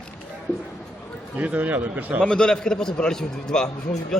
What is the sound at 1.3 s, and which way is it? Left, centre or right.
Speech, right.